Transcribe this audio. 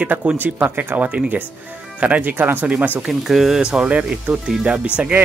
Kita kunci pakai kawat ini guys, karena jika langsung dimasukin ke solder itu tidak bisa guys.